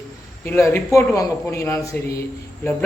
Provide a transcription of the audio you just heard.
இல்லை ரிப்போர்ட் வாங்க போனீங்கனாலும் சரி, இல்லை.